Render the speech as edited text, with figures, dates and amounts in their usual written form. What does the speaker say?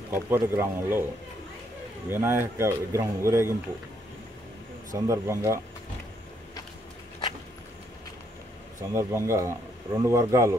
కొప్పర్రు గ్రామంలో వినాయక విగ్రహం ఊరేగింపు సందర్భంగా రెండు వర్గాలు.